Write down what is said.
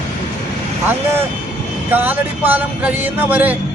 അങ്ങ് കാലടിപ്പാലം കഴിയുന്നവരെ.